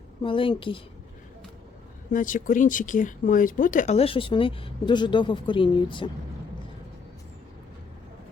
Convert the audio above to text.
Маленький, наче корінчики мають бути, але щось вони дуже довго вкорінюються.